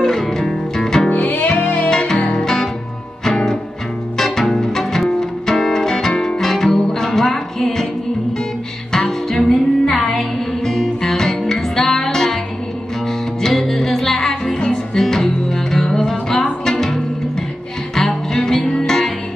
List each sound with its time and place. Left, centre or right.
0.0 s music: centre
1.6 s music: left
1.9 s music: centre
13.5 s music: centre